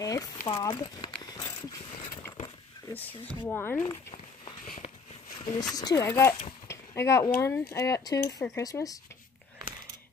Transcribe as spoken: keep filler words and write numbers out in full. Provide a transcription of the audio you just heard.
A fob. This is one. And this is two. I got I got one, I got two for Christmas.